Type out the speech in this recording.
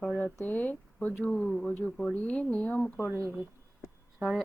সরাতে অজু, অজু পড়ি নিয়ম করে। সাড়ে।